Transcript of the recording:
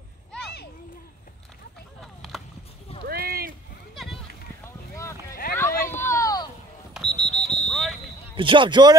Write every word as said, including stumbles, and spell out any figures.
Green. Good job, Jordan.